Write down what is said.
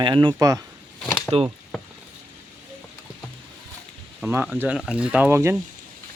May ano pa. Ito. Ama, andyan, anong tawag dyan?